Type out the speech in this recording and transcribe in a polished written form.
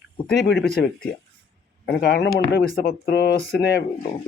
ഒത്തിരി പീഡിപ്പിച്ച വ്യക്തിയാണ്. അതിന് കാരണമുണ്ട്. വിശുദ്ധ പത്രോസിനെ